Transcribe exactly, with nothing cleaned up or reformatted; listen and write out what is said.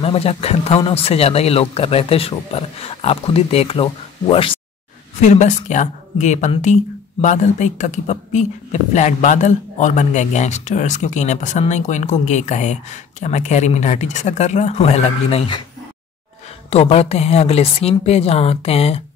मैं मजाक करता हूँ ना, उससे ज़्यादा ये लोग कर रहे थे शो पर। आप खुद ही देख लो। वर्ष फिर बस क्या, गे पंती, बादल पे इक्का की पप्पी पे फ्लैट बादल, और बन गए गैंगस्टर्स, क्योंकि इन्हें पसंद नहीं कोई इनको गे कहे। क्या मैं कैरी मिनाटी जैसा कर रहा हूँ? वेल अभी नहीं। तो बढ़ते हैं अगले सीन पे, जहाँ आते हैं।